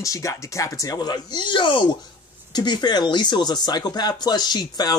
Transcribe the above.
She got decapitated. I was like, yo! To be fair, Lisa was a psychopath. Plus, she found